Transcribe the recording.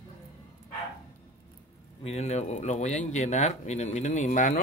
Miren, lo voy a llenar. Miren, miren mi mano.